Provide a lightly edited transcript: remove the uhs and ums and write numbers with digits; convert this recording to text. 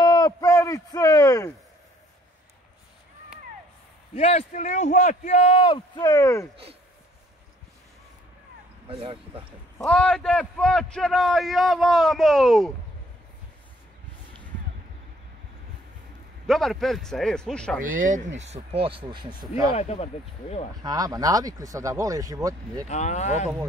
Perice! Jeste li uhvatio ovce? Ajde, počeraj i ovamo! Dobar Perica, slušam. Vrijedni su, poslušni su. I ovaj dobar dečko, i ovaj. Aha, ma navikli su da vole životinje, mnogo vole.